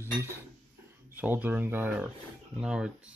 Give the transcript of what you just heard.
This soldering iron. Now it's